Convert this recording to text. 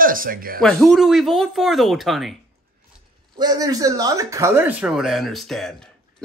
I guess. Well, who do we vote for, though, Tunney? Well, there's a lot of colors from what I understand.